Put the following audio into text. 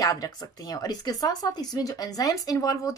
याद रख सकते हैं। और इसके साथ साथ इसमें जो एंजाइम्स इन्वॉल्व होते